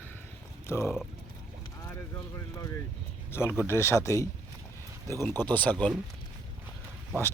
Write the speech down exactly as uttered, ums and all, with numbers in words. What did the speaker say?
তো জলকুটির সাথেই দেখুন কত ছাগল। পাঁচটা।